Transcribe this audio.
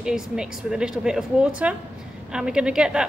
Is mixed with a little bit of water, and we're going to get that